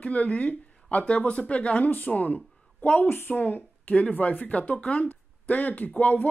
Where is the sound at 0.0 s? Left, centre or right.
Left.